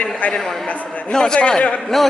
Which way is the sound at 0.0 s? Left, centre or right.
Left.